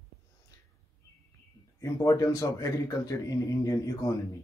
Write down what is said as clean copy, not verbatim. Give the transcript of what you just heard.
Importance of agriculture in Indian economy.